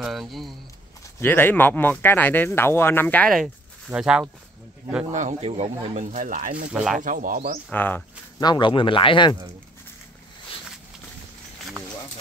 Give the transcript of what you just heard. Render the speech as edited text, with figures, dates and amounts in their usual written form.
Dễ đẩy một cái này đi đậu 5 trái đi. Rồi sao? Nếu nó không chịu rụng thì mình phải lãi mấy mình lãi xấu bỏ bớt. Nó không rụng thì mình lãi ha. Ừ. Nhiều quá.